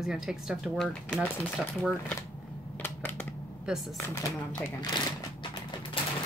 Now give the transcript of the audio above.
Was going to take stuff to work, nuts and stuff to work. But this is something that I'm taking.